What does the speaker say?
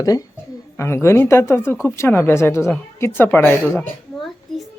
ते आणि गणिताचा तर खूप छान अभ्यास आहे तुझा. कितचा पाडा आहे तुझा? मग 30.